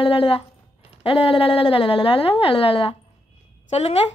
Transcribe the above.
சொல்லுங்க.